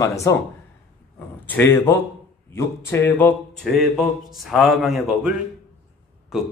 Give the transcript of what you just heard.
말해서 죄의 법, 육체의 법, 죄의 법, 사망의 법을 그